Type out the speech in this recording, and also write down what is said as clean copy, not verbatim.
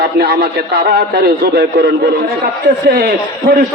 আপনি আমাকে তাড়াতাড়ি জবে করুন বলুন। কাঁপতেছে।